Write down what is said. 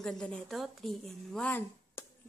Ganda nito, 3 in 1.